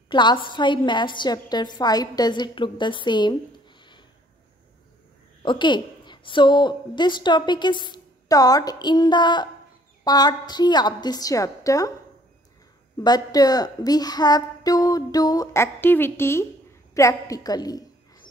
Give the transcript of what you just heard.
Class 5 Maths Chapter 5, Does It Look the Same? Okay, so this topic is taught in the part 3 of this chapter, but we have to do activity practically.